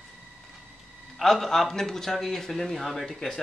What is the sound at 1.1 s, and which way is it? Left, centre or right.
A man's voice, centre.